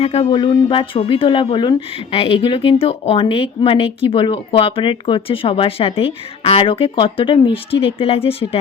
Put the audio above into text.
থাকা বলুন বা ছবি তোলা বলুন, এগুলো কিন্তু অনেক মানে কি বলবো কোঅপারেট করছে সবার সাথেই। আর ওকে কতটা মিষ্টি দেখতে লাগছে সেটা।